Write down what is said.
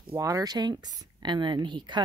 water tanks, and then he cut.